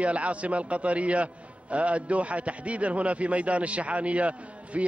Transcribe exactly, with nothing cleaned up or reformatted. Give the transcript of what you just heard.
العاصمة القطرية الدوحة، تحديدا هنا في ميدان الشحانية في.